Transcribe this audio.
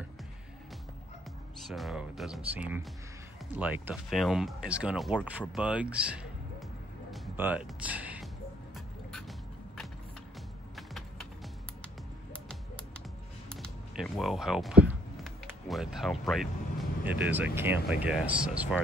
So it doesn't seem like the film is gonna work for bugs, but it will help with how bright it is at camp, I guess, as far